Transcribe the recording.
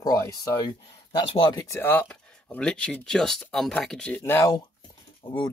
price. So that's why I picked it up. I've literally just unpackaged it now. I will